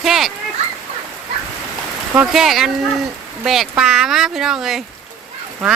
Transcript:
แขก พ่อแขกอันแบกปลามาพี่น้องเอ้ย มา